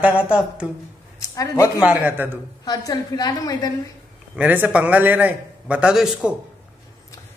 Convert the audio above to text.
खाता अब तू। अरे बहुत मार खाता तू। हाँ चल फिर आना मैदान में। मेरे से पंगा ले रहा है, बता दो इसको।